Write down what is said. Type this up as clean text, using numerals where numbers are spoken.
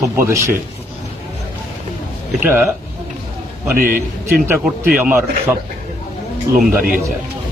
সভ্য দেশে এটা মানে চিন্তা করতেই আমার সব লোম দাঁড়িয়ে যায়।